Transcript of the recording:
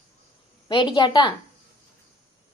മേടിക്കാട്ടാ.